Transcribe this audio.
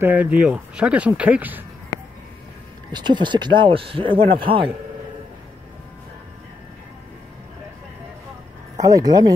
Bad deal. Should I get some cakes? It's 2 for $6. It went up high. I like lemon.